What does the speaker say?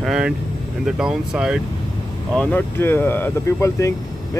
And in the downside, not the people think.